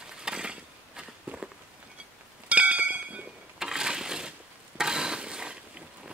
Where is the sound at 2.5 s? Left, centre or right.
Right.